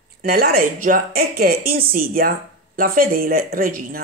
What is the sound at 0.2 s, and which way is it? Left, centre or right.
A woman's voice, right.